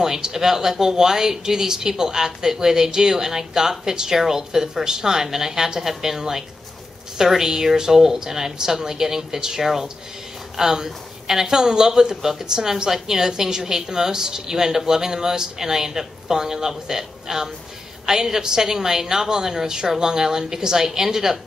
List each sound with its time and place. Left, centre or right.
0.0 s speech: centre